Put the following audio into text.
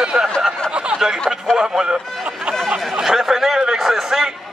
J'aurais plus de voix, moi, là. Je vais finir avec ceci.